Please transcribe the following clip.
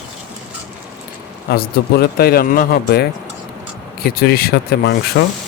আজ দুপুরে তাই রান্না হবে খিচুড়ির সাথে মাংস।